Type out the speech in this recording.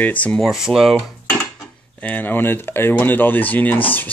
Create some more flow, and I wanted all these unions.